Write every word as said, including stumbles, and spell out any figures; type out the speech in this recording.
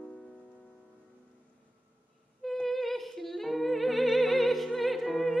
Ich lächle.